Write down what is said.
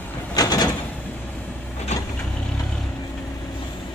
(no speech)